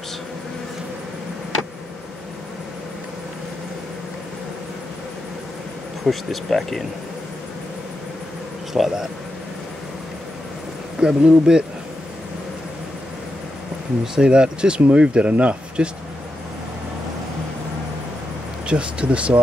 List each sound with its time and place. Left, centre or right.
6.0 s speech: centre
8.7 s speech: centre
11.0 s speech: centre
14.1 s speech: centre
18.7 s speech: centre